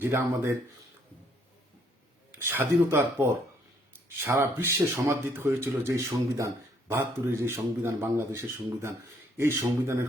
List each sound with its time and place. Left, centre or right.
0.0 s speech: right
2.3 s a man's voice: right
6.9 s speech: right